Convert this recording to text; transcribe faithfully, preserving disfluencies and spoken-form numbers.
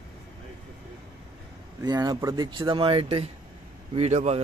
ഇത് ഞാൻ അപ്രതീക്ഷിതമായിട്ട് വീഡിയോ പകർ.